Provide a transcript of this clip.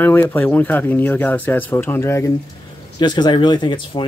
Finally, I play one copy of Neo Galaxy Eyes Photon Dragon, just because I really think it's funny.